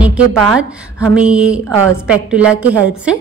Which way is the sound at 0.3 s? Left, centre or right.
Centre.